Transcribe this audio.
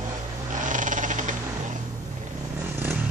(no speech)